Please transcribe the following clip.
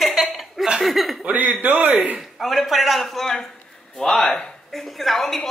What are you doing? I'm gonna put it on the floor. Why? Because I won't be